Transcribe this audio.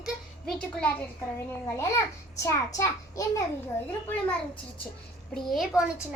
வீட்டுக்குள்ளார இருக்கிற விலங்குகள் எல்லாம் சே சே என்ன வீடோ எதிர் புலம்ப ஆரம்பிச்சிருச்சு. இப்படியே போணுச்சு.